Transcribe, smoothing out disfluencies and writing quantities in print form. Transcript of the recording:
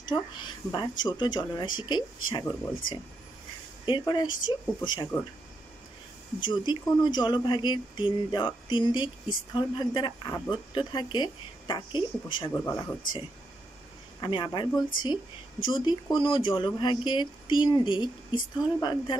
বা ছোট জলরাশিকেই সাগর বলছে। এরপরে আসছি উপসাগর। যদি কোনো জলভাগের তিন দিক স্থলভাগ দ্বারা আবদ্ধ থাকে তাকেই উপসাগর বলা হচ্ছে। আমি আবার বলছি, যদি কোনো জলভাগের তিন দিক স্থলভাগ দ্বারা